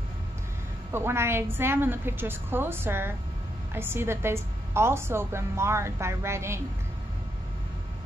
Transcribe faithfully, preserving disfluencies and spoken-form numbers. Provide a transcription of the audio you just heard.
But when I examine the pictures closer, I see that they've also been marred by red ink.